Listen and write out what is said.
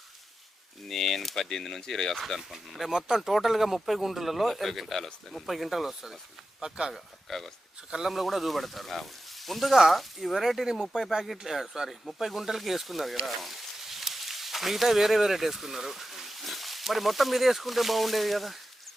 నేను 18 నుంచి 20 వస్తుంది అనుకుంటున్నాను. అంటే మొత్తం టోటల్గా 30 గుంటలలో 30 క్వింటాలు వస్తుంది. 30 క్వింటాలు వస్తుంది పక్కాగా. పక్కాగా వస్తుంది. సో కళ్ళంలో కూడా చూపెడతారు. అవును. ముందుగా ఈ వెరైటీని 30 ప్యాకెట్లు, సారీ, 30 గుంటలకి వేసుకున్నారు కదా, మిగతా వేరే వేరే వేసుకున్నారు. మరి మొత్తం మీద వేసుకుంటే బాగుండేది కదా.